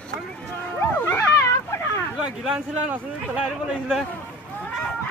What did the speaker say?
কিবা গিলান চিলান আছে, পেলাই দিব লাগিছিলে।